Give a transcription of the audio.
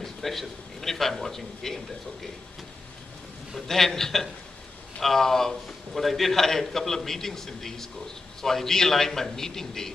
Is precious to me. Even if I'm watching a game, that's okay. But then, what I did, I had a couple of meetings in the East Coast. So I realigned my meeting date.